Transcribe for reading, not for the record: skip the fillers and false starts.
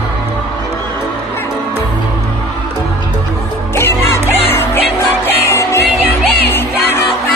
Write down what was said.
김낙준, 김석진, 김유기,